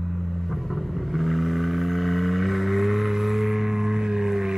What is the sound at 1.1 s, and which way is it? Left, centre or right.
Vehicle, centre.